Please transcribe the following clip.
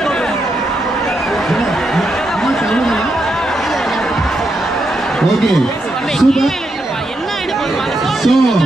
Okay, super. So.